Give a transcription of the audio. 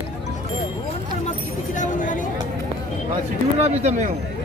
City కూడా రాపిస్తాం మేము.